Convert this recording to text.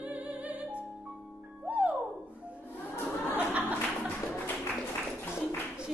Woo!